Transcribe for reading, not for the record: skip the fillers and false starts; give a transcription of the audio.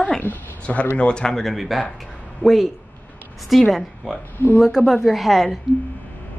Time. So how do we know what time they're going to be back? Wait, Steven. What? Look above your head.